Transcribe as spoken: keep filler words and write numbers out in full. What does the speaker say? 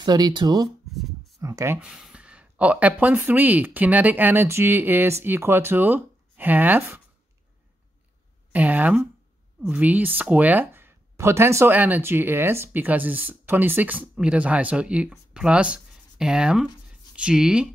thirty-two. Okay. Oh, at point three, kinetic energy is equal to half m v square. Potential energy is, because it's twenty-six meters high, so E plus m g.